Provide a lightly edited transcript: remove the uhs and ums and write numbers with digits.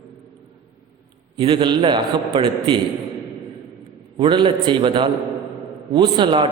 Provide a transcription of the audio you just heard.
இதுகளில் அகப்படுத்தி உழலச் செய்வதால்.